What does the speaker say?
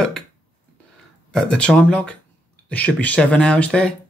Look at the time log. There should be 7 hours there.